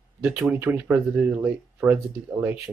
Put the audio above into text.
The 2020 president election.